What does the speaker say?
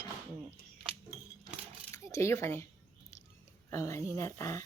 จะอยู่ปะเนี่ย ประมาณนี้หน้าตา